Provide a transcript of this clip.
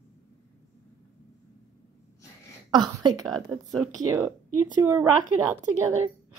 Oh my god, that's so cute. You two are rocking out together.